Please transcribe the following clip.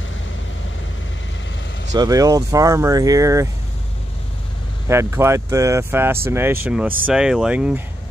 So the old farmer here had quite the fascination with sailing.